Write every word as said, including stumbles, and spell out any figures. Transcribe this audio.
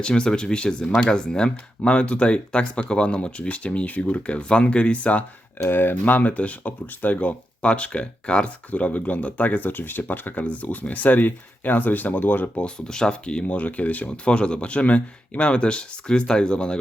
Lecimy sobie oczywiście z magazynem. Mamy tutaj tak spakowaną oczywiście minifigurkę Vangelisa. E, mamy też oprócz tego paczkę kart, która wygląda tak. Jest to oczywiście paczka kart z ósmej serii. Ja ją sobie tam odłożę po prostu do szafki i może kiedyś ją otworzę, zobaczymy. I mamy też skrystalizowanego